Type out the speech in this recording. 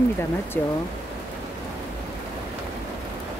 맞죠?